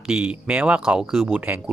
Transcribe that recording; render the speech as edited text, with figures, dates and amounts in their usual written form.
ดี แม้ว่าเขาคือบุตรแห่งขุ